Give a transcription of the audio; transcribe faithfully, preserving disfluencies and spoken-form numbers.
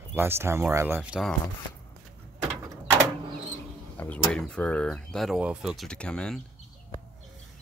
Last time where I left off, I was waiting for that oil filter to come in.